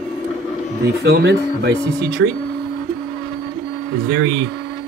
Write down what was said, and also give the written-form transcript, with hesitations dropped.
The filament by CCTree is very